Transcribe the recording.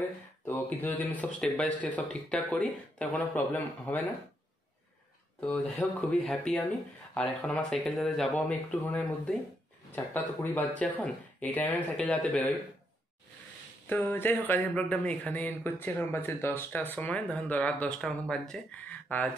তো কিন্তু যদি আমি সব step by step সব ঠিকঠাক করি তাহলে কোনো প্রবলেম হবে না। তো যাই হোক, খুবই হ্যাপি আমি। আর এখন আমার সাইকেল চালাতে যাবো আমি একটুক্ষণের মধ্যেই, 4টা তো 20 বাজছে এখন, এই টাইমে আমি সাইকেল চালাতে বেরোই। তো যাই হোক, আজকের ব্লগটা আমি এখানে এন্ড করছি। এখন বাজছে 10টার সময়, ধরুন রাত 10টার মতন বাজছে। আর।